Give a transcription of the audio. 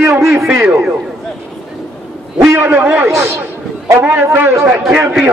We feel. We are the voice of all those that can't be